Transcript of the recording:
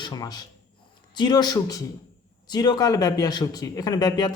সমাস। চিরসুখী, চিরকাল ব্যাপিয়া সুখী, এখানে ব্যাপিয়া।